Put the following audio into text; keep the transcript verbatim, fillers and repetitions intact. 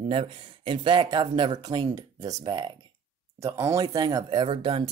Never. In fact, I've never cleaned this bag. The only thing I've ever done